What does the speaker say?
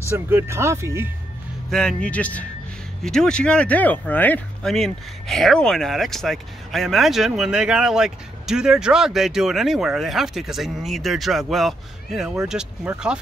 Some good coffee, then you do what you got to do, right? I mean, heroin addicts, like, I imagine when they got to like do their drug, they do it anywhere. They have to because they need their drug. Well, you know, we're coffee.